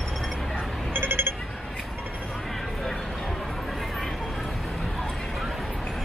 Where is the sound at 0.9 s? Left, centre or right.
Right.